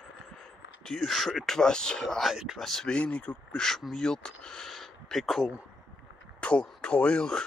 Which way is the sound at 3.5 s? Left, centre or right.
Centre.